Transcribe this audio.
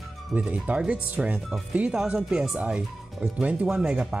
With a target strength of 3000 psi or 21 MPa.